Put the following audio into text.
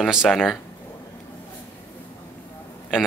In the center, and